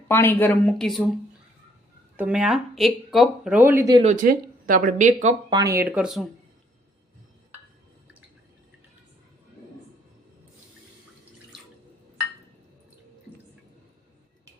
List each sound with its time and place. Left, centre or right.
0.1 s speech: centre
2.1 s speech: centre
4.0 s speech: right
5.5 s speech: centre